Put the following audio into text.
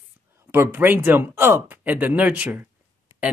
but bring them up in the nurture and